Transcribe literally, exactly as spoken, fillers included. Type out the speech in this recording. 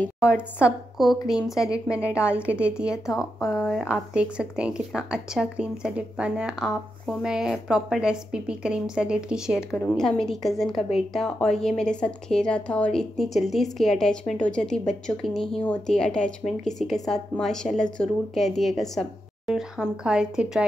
और सबको cream salad मैंने डाल के दे दिया था और आप देख सकते हैं कितना अच्छा क्रीम सैलेड बना है। आपको मैं प्रॉपर रेसिपी भी क्रीम सैलेड की शेयर करूँगी। था मेरी कज़न का बेटा और ये मेरे साथ खेल रहा था और इतनी जल्दी इसकी अटैचमेंट हो जाती, बच्चों की नहीं होती अटैचमेंट किसी के साथ, माशाल्लाह ज़रूर कह दिएगा सब। और हम खा रहे थे ड्राई।